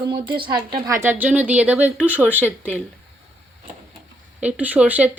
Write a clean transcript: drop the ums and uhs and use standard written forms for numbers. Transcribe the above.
ওর মধ্যে শাকটা ভাজার জন্য দিয়ে দেবো একটু সর্ষের তেল। একটু সর্ষের।